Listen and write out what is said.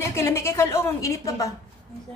Kay lami kay kalong ang init pa ba?